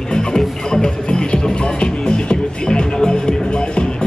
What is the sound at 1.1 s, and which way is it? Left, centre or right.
Music, left.